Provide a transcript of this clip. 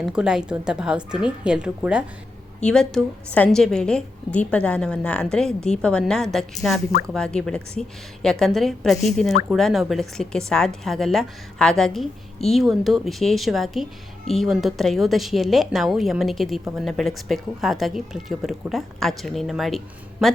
ಅನುಕೂಲ ಆಯಿತು ಅಂತ ಭಾವಿಸ್ತೀನಿ. ಎಲ್ಲರೂ ಕೂಡ ಇವತ್ತು ಸಂಜೆ ವೇಳೆ ದೀಪದಾನವನ್ನು, ಅಂದರೆ ದೀಪವನ್ನು ದಕ್ಷಿಣಾಭಿಮುಖವಾಗಿ ಬೆಳಗಿಸಿ. ಯಾಕಂದರೆ ಪ್ರತಿದಿನವೂ ಕೂಡ ನಾವು ಬೆಳಗಿಸ್ಲಿಕ್ಕೆ ಸಾಧ್ಯ ಆಗಲ್ಲ. ಹಾಗಾಗಿ ಈ ಒಂದು ವಿಶೇಷವಾಗಿ ಈ ಒಂದು ತ್ರಯೋದಶಿಯಲ್ಲೇ ನಾವು ಯಮನಿಗೆ ದೀಪವನ್ನು ಬೆಳಗಿಸ್ಬೇಕು. ಹಾಗಾಗಿ ಪ್ರತಿಯೊಬ್ಬರು ಕೂಡ ಆಚರಣೆಯನ್ನು ಮಾಡಿ.